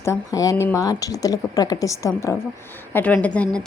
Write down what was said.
అయా నీ మాటలు ప్రకటిస్తాం ప్రభు. అటువంటి ధన్యత.